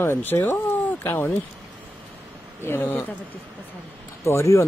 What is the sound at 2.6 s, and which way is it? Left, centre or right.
Speech, left.